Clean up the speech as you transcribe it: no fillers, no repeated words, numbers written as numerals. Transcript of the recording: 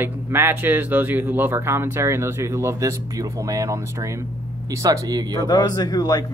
Matches, those of you who love our commentary, and those of you who love this beautiful man on the stream. He sucks at Yu-Gi-Oh! For those who like